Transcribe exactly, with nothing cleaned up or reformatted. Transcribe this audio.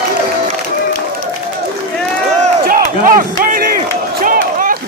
Guys.